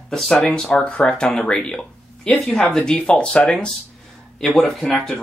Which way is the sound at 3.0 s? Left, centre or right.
Left.